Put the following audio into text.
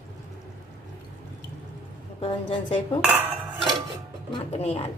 కొంచెం సేపు మగ్గనియాలి.